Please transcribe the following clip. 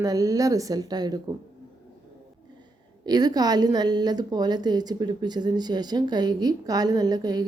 നല്ല റിസൾട്ടായിരിക്കും. ഇത് കാല് നല്ലതുപോലെ തേച്ച് പിടിപ്പിച്ചതിന് ശേഷം കാല് നല്ല കഴുകി.